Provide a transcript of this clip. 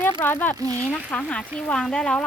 รียบร้อยแบบนี้นะคะ หาที่วางได้แล้ว